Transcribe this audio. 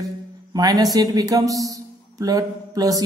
Minus 8 becomes plus.